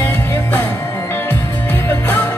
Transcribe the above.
Your bed. Keep it coming.